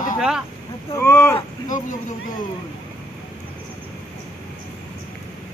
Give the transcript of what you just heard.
Tidak? Betul. Betul, betul, betul, betul.